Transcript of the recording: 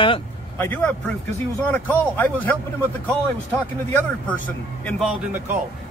That? I do have proof because he was on a call. I was helping him with the call. I was talking to the other person involved in the call.